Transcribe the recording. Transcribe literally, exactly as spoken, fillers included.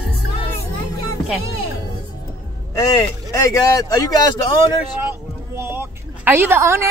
Okay. Hey, hey guys, are you guys the owners? Are you the owner?